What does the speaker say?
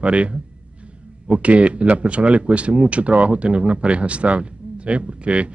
Pareja, o que la persona le cueste mucho trabajo tener una pareja estable, ¿sí? Porque